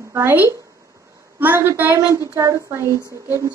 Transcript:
By మనకి time ఎంత ఇచ్చాడు? 5 సెకండ్స్.